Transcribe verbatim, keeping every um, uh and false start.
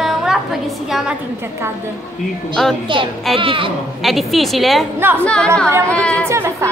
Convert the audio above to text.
Un'app che si chiama Tinkercad. Ok, è, di- è difficile? No, se no, collaboriamo no, tutti insieme è facile.